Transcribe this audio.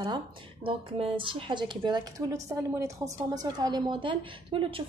Donc ماشي حاجة كبيرة، كي تولوا تتعلموا les transformations تاع les modèles تولوا تشوفوا.